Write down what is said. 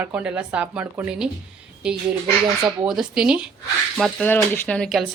ಮಾಡ್ಕೊಂಡೆಲ್ಲ ಸಾಫ್ ಮಾಡ್ಕೊಂಡಿನಿ. ಈಗ ಇವ್ರಿಬ್ರಿಗೆ ಒಂದು ಸ್ವಲ್ಪ ಓದಿಸ್ತೀನಿ, ಮತ್ತಂದ್ರೆ ಒಂದಿಷ್ಟು ನಾನು ಕೆಲಸ.